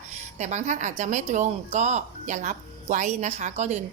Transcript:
แต่บางท่านอาจจะไม่ตรงก็อย่ารับไว้นะคะ ก็เดิน